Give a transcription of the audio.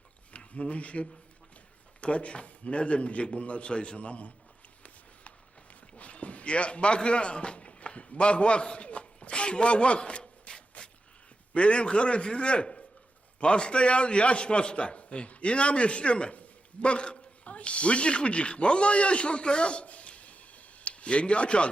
Bunu şey kaç? Nereden bilecek bunlar sayısını ama? Ya bak bak bak. Şş, bak bak. Benim karım size pasta ya, yaş pasta. İnanmıyorsun değil mi? Bak. Vıcık vıcık. Vallahi yaş pasta ya. Yenge aç ağzını.